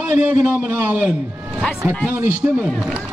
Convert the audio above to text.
Hergenommen haben. Das kann nicht stimmen.